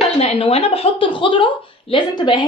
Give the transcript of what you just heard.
بالنا ان وأنا بحط الخضرة لازم تبقى.